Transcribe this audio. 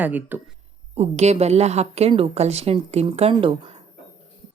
ಆಗಿತ್ತು. ಉಗ್ಗೆ ಬೆಲ್ಲ ಹಾಕ್ಕೊಂಡು ಕಲ್ಸ್ಕೊಂಡು ತಿನ್ಕೊಂಡು.